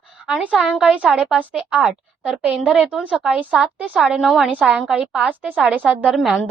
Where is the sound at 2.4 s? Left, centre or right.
Right; by 4.5 s centre.